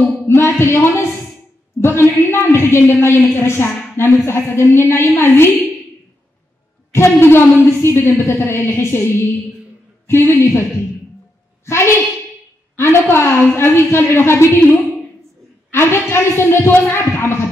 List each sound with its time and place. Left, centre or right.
0.3 s a woman's voice: left
6.9 s a woman's voice: left
10.3 s a woman's voice: left
11.6 s a woman's voice: left
15.7 s a sound: left